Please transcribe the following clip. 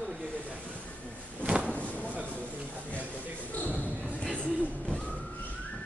音楽と一緒にやると結構難しいね。